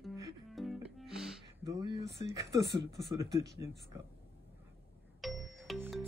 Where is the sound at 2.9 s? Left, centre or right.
Centre.